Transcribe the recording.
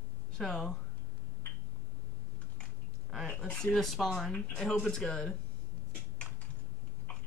So, alright, let's see the spawn. I hope it's good.